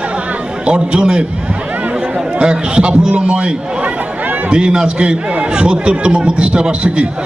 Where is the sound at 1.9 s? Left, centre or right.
Centre.